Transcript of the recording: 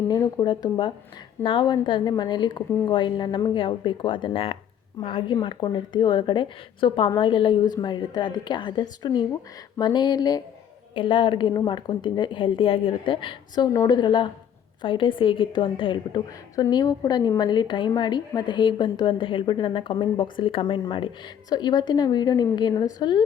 ಎಣ್ಣೆಯೂ ಕೂಡ ತುಂಬ, ನಾವಂತಂದರೆ ಮನೇಲಿ ಕುಕ್ಕಿಂಗ್ ಆಯಿಲ್ನ ನಮಗೆ ಯಾವ್ದು ಬೇಕೋ ಅದನ್ನು ಆಗಿ ಮಾಡ್ಕೊಂಡಿರ್ತೀವಿ ಹೊರಗಡೆ. ಸೊ ಪಾಮ್ ಆಯಿಲೆಲ್ಲ ಯೂಸ್ ಮಾಡಿರ್ತಾರೆ. ಅದಕ್ಕೆ ಆದಷ್ಟು ನೀವು ಮನೆಯಲ್ಲೇ ಎಲ್ಲ ಅಡುಗೆನೂ ಮಾಡ್ಕೊಂಡು ತಿಂದರೆ ಹೆಲ್ದಿಯಾಗಿರುತ್ತೆ. ಸೊ ನೋಡಿದ್ರಲ್ಲ ಫ್ರೈಡ್ ರೈಸ್ ಹೇಗಿತ್ತು ಅಂತ ಹೇಳ್ಬಿಟ್ಟು. ಸೊ ನೀವು ಕೂಡ ನಿಮ್ಮ ಮನೇಲಿ ಟ್ರೈ ಮಾಡಿ ಮತ್ತು ಹೇಗೆ ಬಂತು ಅಂತ ಹೇಳ್ಬಿಟ್ಟು ನನ್ನ ಕಮೆಂಟ್ ಬಾಕ್ಸಲ್ಲಿ ಕಮೆಂಟ್ ಮಾಡಿ. ಸೊ ಇವತ್ತಿನ ವೀಡಿಯೋ ನಿಮಗೆ ಏನಾದರೂ ಸ್ವಲ್ಪ.